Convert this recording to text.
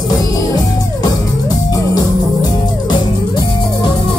Real.